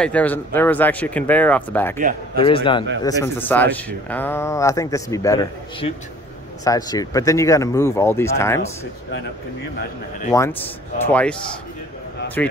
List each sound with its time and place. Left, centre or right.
0.0 s speech: centre
2.4 s speech: centre
10.3 s speech: centre
12.4 s speech: centre